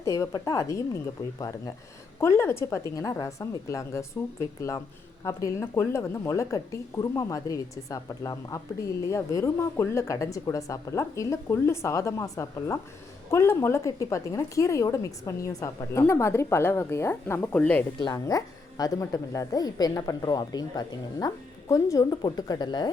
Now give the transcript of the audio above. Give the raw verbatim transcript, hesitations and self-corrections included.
தேவைப்பட்டால் அதையும் நீங்கள் போய் பாருங்கள். கொள்ளை வச்சு பார்த்திங்கன்னா ரசம் வைக்கலாங்க, சூப் வைக்கலாம். அப்படி இல்லைன்னா கொள்ளை வந்து முளை கட்டி குருமா மாதிரி வச்சு சாப்பிடலாம். அப்படி இல்லையா வெறுமா கொள்ளை கடைஞ்சி கூட சாப்பிடலாம். இல்லை கொள்ளு சாதமாக சாப்பிட்லாம். கொள்ளை முளை கட்டி பார்த்திங்கன்னா கீரையோடு மிக்ஸ் பண்ணியும் சாப்பிடலாம். இந்த மாதிரி பல வகையாக நம்ம கொள்ளை எடுக்கலாங்க. அது மட்டும் இல்லாத இப்போ என்ன பண்ணுறோம் அப்படின்னு பார்த்தீங்கன்னா கொஞ்சோண்டு பொட்டுக்கடலை.